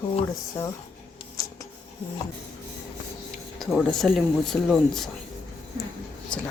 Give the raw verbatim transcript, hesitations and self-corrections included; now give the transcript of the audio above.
थोडंसं थोडंसं लिंबूचं लोणचं. चला.